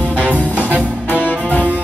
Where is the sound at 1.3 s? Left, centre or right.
Left.